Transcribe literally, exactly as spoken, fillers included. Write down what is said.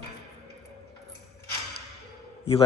You